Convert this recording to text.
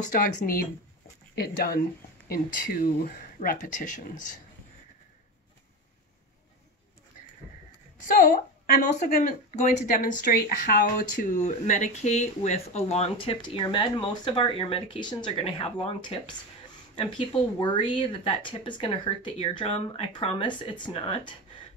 Most dogs need it done in 2 repetitions. So I'm also going to demonstrate how to medicate with a long-tipped ear med. Most of our ear medications are going to have long tips, and people worry that that tip is going to hurt the eardrum. I promise it's not.